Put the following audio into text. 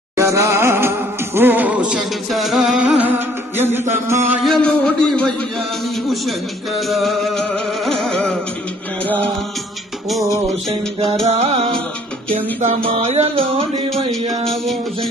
శంకరా ఓ శంకరా, ఎంత మాయలోడివయ్యా నీవు శంకరా. శంకరా ఓ శంకరా, ఎంత మాయలోనివయ్యా ఓ.